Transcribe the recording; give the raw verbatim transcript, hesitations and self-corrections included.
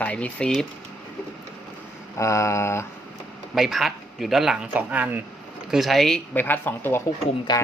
าย receive ใบพัดอยู่ด้านหลัง สอง อัน คือใช้ใบพัด สอง ตัวควบคุมการ